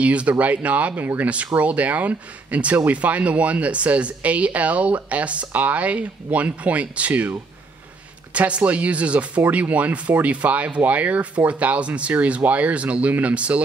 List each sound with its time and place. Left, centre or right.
0.0 s speech: right
8.3 s speech: right